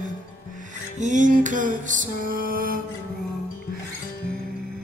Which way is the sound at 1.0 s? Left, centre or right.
Right.